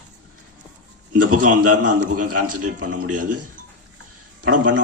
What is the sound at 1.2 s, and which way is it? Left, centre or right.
A man's voice, right.